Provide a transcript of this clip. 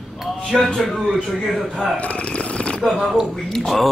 지하철 그 저기에서 다 부담하고 그 2층.